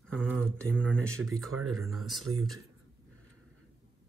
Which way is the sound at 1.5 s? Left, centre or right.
Right.